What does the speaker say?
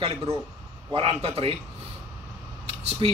Calibro 43.